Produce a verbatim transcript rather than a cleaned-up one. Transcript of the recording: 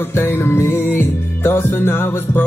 Thing to me. Thoughts when I was broke.